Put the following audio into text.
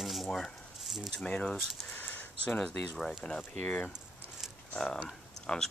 Any more new tomatoes. As soon as these ripen up here, I'm just